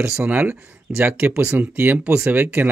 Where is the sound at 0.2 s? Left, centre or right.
Right.